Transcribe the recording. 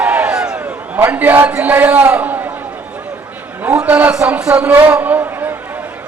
ಮಂಡ್ಯ ಜಿಲ್ಲೆಯ ನೂತನ ಸಂಸದರು.